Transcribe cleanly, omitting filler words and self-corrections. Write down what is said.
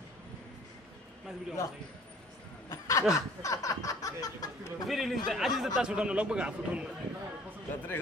माथिपट्टि आउँछ कि। फेरि लिन्छ आधी त तास उठाउनु, लगभग हाफ उठाउनु।